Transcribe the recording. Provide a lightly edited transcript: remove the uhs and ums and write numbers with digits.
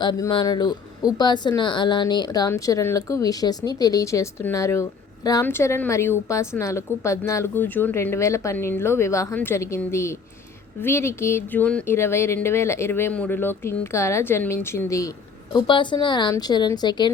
అభిమానులు ఉపాసన అలానే రామ్ చరణ్లకు విషెస్ని తెలియచేస్తున్నారు. రామ్ చరణ్ మరియు ఉపాసనలకు 14 జూన్ 2012లో వివాహం జరిగింది. వీరికి జూన్ 20, 2023లో క్లిన్కారా జన్మించింది. ఉపాసన రామ్ చరణ్ సెకండ్.